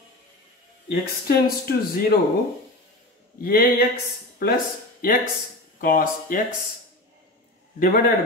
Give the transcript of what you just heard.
X tends to 0 ax plus x cos x divided.